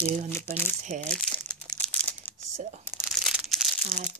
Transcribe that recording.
On the bunny's head. So I